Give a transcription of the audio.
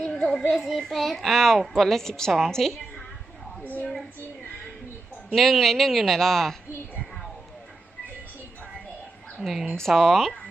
12 8 4 8 อ้าว กดเลข12สิ หนึ่ง หนึ่งไหนหนึ่งอยู่ไหนล่ะ หนึ่งสอง